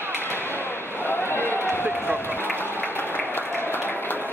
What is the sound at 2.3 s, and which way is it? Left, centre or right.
Applause, left.